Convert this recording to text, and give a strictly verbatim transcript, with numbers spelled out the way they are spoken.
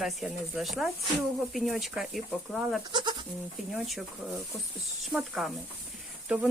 Раз я не знайшла цілого пеньочка і поклала пеньочок шматками. То